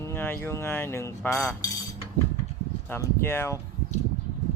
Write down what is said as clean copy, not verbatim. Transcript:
ง่ายอยู่ง่าย นึ่งปลา ตำแจ่ว